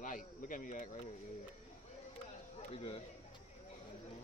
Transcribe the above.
Light. Look at me, right here. Yeah. We good.